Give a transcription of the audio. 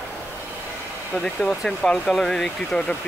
তো দেখতে পাচ্ছেন পার্ল কালারের একটি টয়োটা।